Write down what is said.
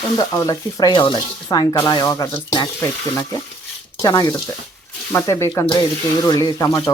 ಒಂದು ಅವಲಕ್ಕಿ, ಫ್ರೈ ಅವಲಕ್ಕಿ, ಸಾಯಂಕಾಲ ಯಾವಾಗಾದ್ರೂ ಸ್ನ್ಯಾಕ್ಸ್ ಟೈಪ್ ತಿನ್ನೋಕ್ಕೆ ಚೆನ್ನಾಗಿರುತ್ತೆ. ಮತ್ತು ಬೇಕಂದರೆ ಇದಕ್ಕೆ ಈರುಳ್ಳಿ, ಟೊಮೊಟೊ.